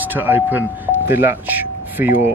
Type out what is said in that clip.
To open the latch for your